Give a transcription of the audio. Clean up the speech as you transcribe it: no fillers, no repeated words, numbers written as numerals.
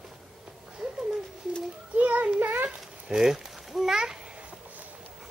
ܐܝ.